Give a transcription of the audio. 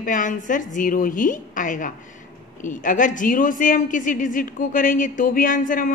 पे आंसर 0 ही आएगा। अगर 0 से हम किसी डिजिट को करेंगे तो भी आंसर।